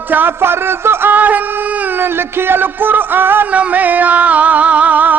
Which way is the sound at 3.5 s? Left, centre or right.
Right.